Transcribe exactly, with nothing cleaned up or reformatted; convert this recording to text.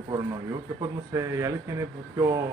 Κορονοϊού και ο κόσμος, η αλήθεια είναι πιο.